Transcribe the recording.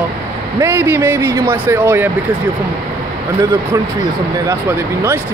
Maybe you might say, oh yeah, because you're from another country or something, that's why they'd be nice to